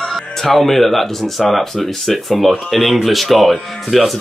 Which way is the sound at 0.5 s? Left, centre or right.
Centre.